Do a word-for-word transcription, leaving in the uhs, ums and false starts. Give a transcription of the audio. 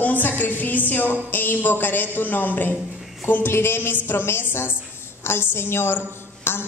Un sacrificio e invocaré tu nombre. Cumpliré mis promesas al Señor.